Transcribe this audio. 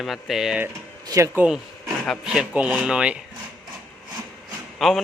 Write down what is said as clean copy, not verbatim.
มาแต่เชียงกงนะครับ เชียงกงวังน้อย เอามัน